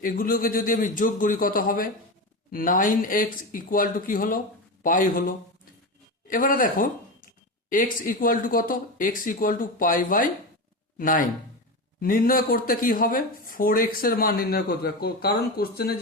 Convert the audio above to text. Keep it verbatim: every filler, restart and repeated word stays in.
এগুলোকে যদি আমি যোগ করি কত হবে? Nine x equal to কী হলো? পাই হলো। এবারে দেখো, x equal to কত? X equal to pi by nine. নির্ণয় করতে কি হবে? ফোর এক্সের মান নির্ণয় করতে হবে, কারণ কোশ্চেনে।